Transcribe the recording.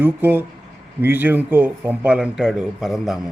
జూకో మ్యూజియంకో పంపాలంటాడు పరంధామం.